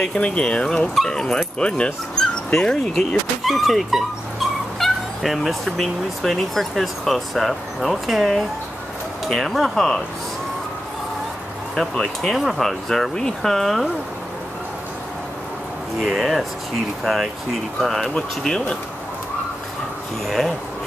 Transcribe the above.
Taken again. Okay, my goodness. There, you get your picture taken. And Mr. Bingley's waiting for his close-up. Okay. Camera hogs. Couple of camera hogs, are we, huh? Yes, cutie pie, cutie pie. What you doing? Yeah.